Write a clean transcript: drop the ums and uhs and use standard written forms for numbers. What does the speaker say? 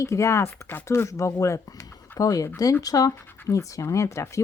I gwiazdka, tu już w ogóle pojedynczo, nic się nie trafiło.